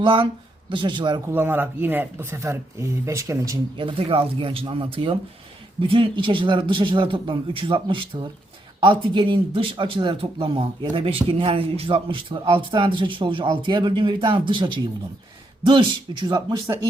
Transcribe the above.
Kullan. Dış açıları kullanarak yine bu sefer beşgen için ya da tekrar altıgen için anlatayım. Bütün iç açıları dış açıları toplamı 360'tır. Altıgenin dış açıları toplamı ya da beşgenin her neyse 360'tır. 6 tane dış açısı olduğu için 6'ya böldüm ve bir tane dış açıyı buldum. Dış 360 ise.